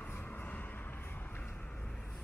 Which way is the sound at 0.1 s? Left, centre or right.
Left.